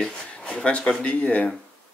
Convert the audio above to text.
Jeg kan faktisk godt lige.